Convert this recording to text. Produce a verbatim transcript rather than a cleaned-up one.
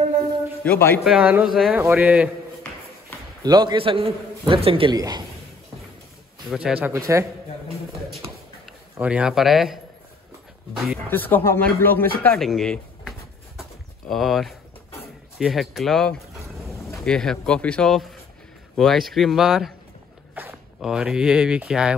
यो भाई पियानोज हैं और ये लोकेशन लिपसिंग के लिए कुछ ऐसा कुछ है। और यहाँ पर है जिसको हम हमारे ब्लॉग में से काटेंगे। और ये है क्लब, ये है कॉफ़ी शॉप, वो आइसक्रीम बार, और ये भी क्या है।